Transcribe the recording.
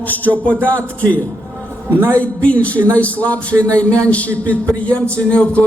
Що податки найбільші, найслабші, найменші підприємці не обкладаються.